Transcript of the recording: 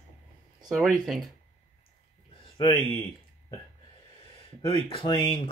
So what do you think? It's very, very clean,